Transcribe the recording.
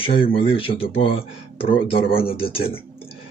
Душею молився до Бога про дарування дитини.